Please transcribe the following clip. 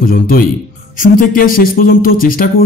পর্যন্তই। শুরু থেকে শেষ পর্যন্ত চেষ্টা।